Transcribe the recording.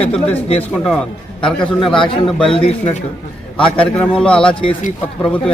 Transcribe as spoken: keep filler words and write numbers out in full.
చతుర్దశి చేసుకుంటాం, నరకాసురుని రాక్షసుని బలి తీసినట్టు. ఆ కార్యక్రమంలో అలా చేసి కొత్త ప్రభుత్వం.